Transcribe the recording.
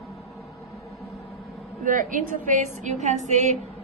The interface, you can see.